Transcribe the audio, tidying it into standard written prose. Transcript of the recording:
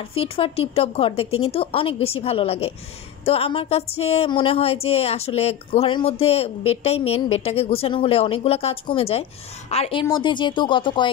ফিটফাট টিপটপ ঘর দেখতে কিন্তু অনেক বেশি ভালো লাগে। তো আমার কাছে মনে হয় যে আসলে ঘরের মধ্যে বেডটাই মেন, বেডটাকে গুছানো হলে অনেকগুলো কাজ কমে যায়। আর এর মধ্যে যেহেতু গত কয়েক